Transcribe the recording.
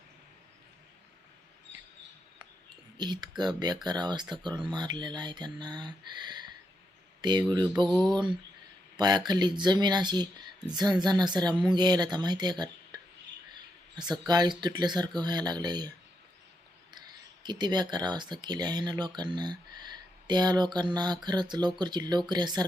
इतकं बेकार अवस्था करून मारलेलं आहे त्यांना. ते व्हिडिओ बघून पायाखाली जमीन अशी झणझणा साऱ्या मुंग्या यायला तर माहिती आहे का, असं काळीच तुटल्यासारखं व्हायला लागलं आहे. किती बेकार अवस्था केली आहे ना लोकांना. त्या लोकांना खरंच लवकरची लवकर या.